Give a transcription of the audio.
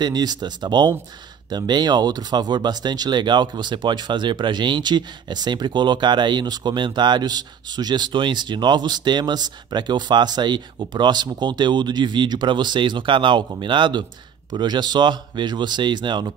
Tenistas, tá bom? Também, ó, outro favor bastante legal que você pode fazer pra gente é sempre colocar aí nos comentários sugestões de novos temas para que eu faça aí o próximo conteúdo de vídeo para vocês no canal, combinado? Por hoje é só, vejo vocês, né, no